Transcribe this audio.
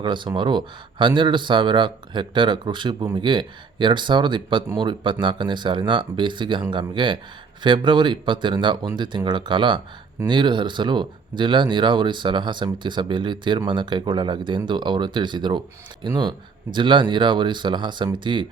ಸುಮಾರು 12,000 ಹೆಕ್ಟೇರ್ ಕೃಷಿ ಭೂಮಿಗೆ 2023-24ನೇ ಸಾಲಿನ ಬೇಸಿಗೆ ಹಂಗಾಮಿಗೆ ಫೆಬ್ರವರಿ 20ರಿಂದ ಒಂದು ತಿಂಗಳ ಕಾಲ ನೀರು ಹರಿಸಲು ಜಿಲ್ಲಾ ನೀರಾವರಿ ಸಲಹಾ ಸಮಿತಿ ಸಭೆಯಲ್ಲಿ ತೀರ್ಮಾನ ಕೈಗೊಳ್ಳಲಾಗಿದೆ ಎಂದು ಅವರು ತಿಳಿಸಿದರು. ಇನ್ನು ಜಿಲ್ಲಾ ನೀರಾವರಿ ಸಲಹಾ ಸಮಿತಿ.